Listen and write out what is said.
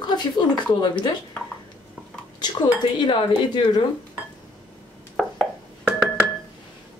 Hafif ılık da olabilir. Çikolatayı ilave ediyorum.